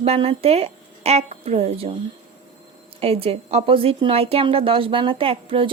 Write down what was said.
বানাতে 1 প্রয়োজন। এই যে অপোজিট 9কে আমরা 10 বানাতে 1 প্রয়োজন।